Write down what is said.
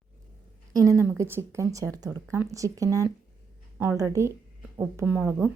ഇനി നമുക്ക് ചിക്കൻ ചേർത്ത് കൊടുക്കാം. ചിക്കൻ ഞാൻ ഓൾറെഡി ഉപ്പും മുളകും.